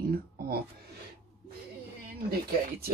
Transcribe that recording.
Are indicator.